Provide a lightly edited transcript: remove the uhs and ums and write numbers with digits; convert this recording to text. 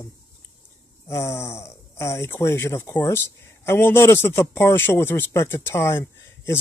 equation, of course. And we'll notice that the partial with respect to time is